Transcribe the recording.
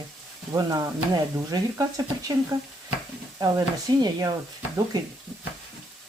Вона не дуже гірка, ця перчинка, але насіння я от доки.